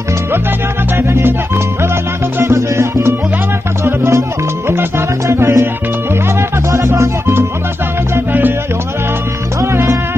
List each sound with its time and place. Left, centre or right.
0.9 s salsa music: right
2.5 s music: right
6.7 s music: right
9.6 s music: right